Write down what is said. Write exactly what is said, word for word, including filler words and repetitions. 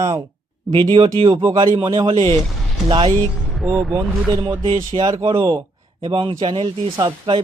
ভিডিওটি উপকারী মনে হলে লাইক ও বন্ধুদের মধ্যে শেয়ার করো এবং চ্যানেলটি সাবস্ক্রাইব।